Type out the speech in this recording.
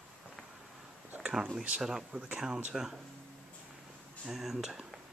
It's currently set up with a counter and